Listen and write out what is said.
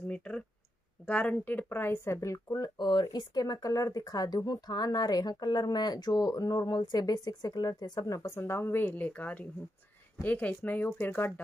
Metre, guaranteed price है बिल्कुल। और इसके मैं कलर दिखा दूँ हूँ, थान आ रहे हैं कलर में, जो नॉर्मल से बेसिक से कलर थे सब ना पसंद आऊँ वे लेकर आ रही हूँ। एक है इसमें यो फिर गाढ़ा।